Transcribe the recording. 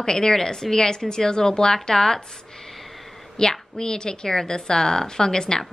Okay, there it is. If you guys can see those little black dots. Yeah, we need to take care of this fungus gnat.